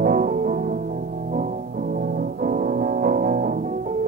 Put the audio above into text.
(no speech)